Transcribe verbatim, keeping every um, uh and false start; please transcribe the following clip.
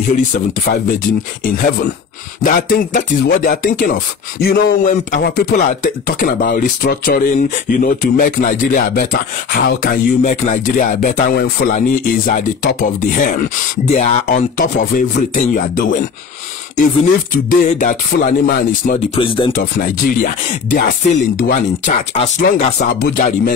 Inherit seventy-five virgin in heaven. I think that is what they are thinking of. You know, when our people are t- talking about restructuring, you know, to make Nigeria better, how can you make Nigeria better when Fulani is at the top of the helm? They are on top of everything you are doing. Even if today that Fulani man is not the president of Nigeria, they are still in the one in charge. As long as Abuja remains.